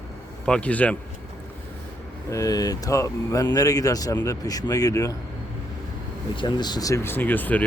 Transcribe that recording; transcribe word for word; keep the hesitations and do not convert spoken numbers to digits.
Pakizem. Ee, ta ben nereye gidersem de peşime geliyor. Ve kendisinin sevgisini gösteriyor.